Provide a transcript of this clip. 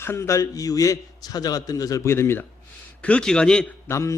한 달 이후에 찾아갔던 것을 보게 됩니다. 그 기간이